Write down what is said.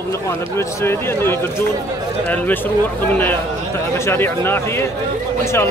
من اخواننا بالمجلس البلدي انه يدرجون المشروع ضمن مشاريع الناحية، وان شاء الله.